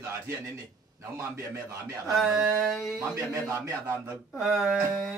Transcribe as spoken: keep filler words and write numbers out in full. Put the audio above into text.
Atia nene. Na mambia metha mea thanthau. Mambia metha mea thanthau. Ai.